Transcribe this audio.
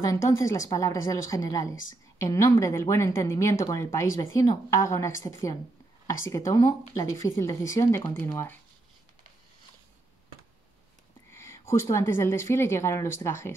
Entonces las palabras de los generales: en nombre del buen entendimiento con el país vecino, haga una excepción. Así que tomó la difícil decisión de continuar. Justo antes del desfile llegaron los trajes.